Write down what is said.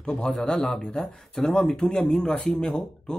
तो बहुत ज्यादा लाभ देता है। चंद्रमा मिथुन या मीन राशि में हो तो